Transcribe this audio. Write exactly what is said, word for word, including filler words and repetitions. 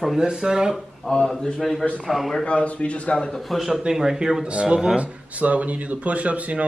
From this setup, uh, there's many versatile workouts. We just got like the push-up thing right here with the swivels, Uh-huh. so that when you do the push-ups, you know,